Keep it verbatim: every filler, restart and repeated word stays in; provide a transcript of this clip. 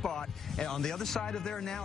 Spot. And on the other side of their analysis.